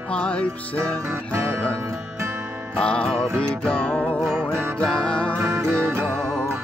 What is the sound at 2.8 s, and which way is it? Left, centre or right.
Music, centre.